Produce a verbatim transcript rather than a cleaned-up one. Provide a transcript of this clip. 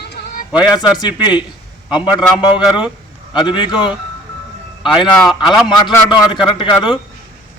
వైఎస్ఆర్సీపీ అంబటి రాంబాబు గారు, అది మీకు ఆయన అలా మాట్లాడడం అది కరెక్ట్ కాదు.